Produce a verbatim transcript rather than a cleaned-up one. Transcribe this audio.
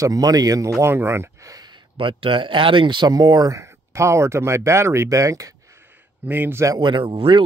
Some money in the long run. But uh, adding some more power to my battery bank means that when it really